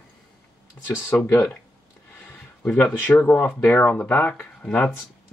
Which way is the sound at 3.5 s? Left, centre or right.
Left.